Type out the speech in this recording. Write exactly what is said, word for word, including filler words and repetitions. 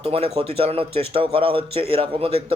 বর্তমানে ক্ষতি চালানোর চেষ্টাও করা হচ্ছে, এরকমও দেখতে।